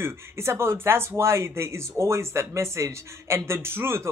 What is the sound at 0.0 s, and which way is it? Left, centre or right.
Speech, right.